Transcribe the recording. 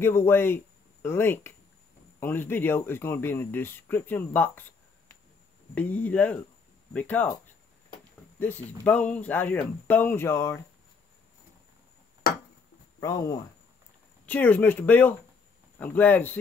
Giveaway link on this video is going to be in the description box below, because this is Bones out here in Boneyard. Wrong one. Cheers, Mr. Bill. I'm glad to see